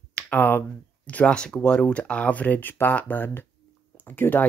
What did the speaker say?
Jurassic World, average. Batman, good.